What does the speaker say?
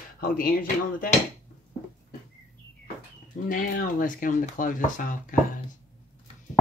Hold the energy on the deck. Now let's get them to close this off, guys.